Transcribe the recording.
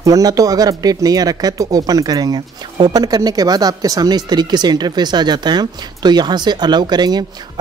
वरना तो अगर अपडेट नहीं आ रखा है तो ओपन करेंगे। ओपन करने के बाद आपके सामने इस तरीके से इंटरफेस आ जाता है, तो यहाँ से अलाउ करेंगे।